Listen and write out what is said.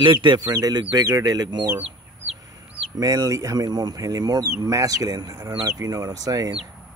Look different. They look bigger. They look more manly. I mean, more manly, more masculine. I don't know if you know what I'm saying.